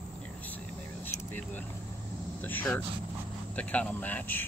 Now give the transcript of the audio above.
Here, see, maybe this would be the shirt to kind of match.